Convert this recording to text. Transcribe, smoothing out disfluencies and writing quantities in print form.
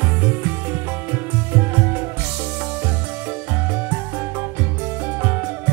(no speech)